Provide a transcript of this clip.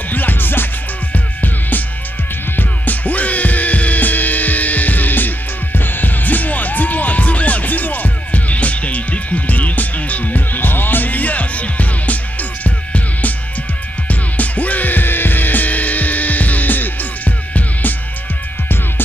Blackjack. Oui. Dis-moi, dis-moi, dis-moi, dis-moi. Va-t-elle découvrir un jour le sens d'une démocratie? Oui.